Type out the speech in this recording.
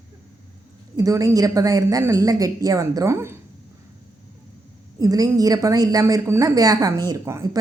இதோடையும் ஈரப்பதம் இருந்தால் நல்லா கெட்டியாக வந்துடும். இதுலேயும் ஈரப்பதம் இல்லாமல் இருக்கும்னா வேகாமே இருக்கும். இப்போ.